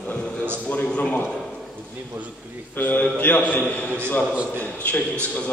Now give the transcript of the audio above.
Зборів громади. П'ятий заклад Чехівська.